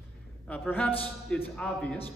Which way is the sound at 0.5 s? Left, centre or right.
Centre.